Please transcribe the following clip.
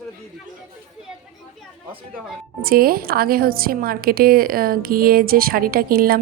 যে আগে হচ্ছে মার্কেটে গিয়ে যে শাড়িটা কিনলাম।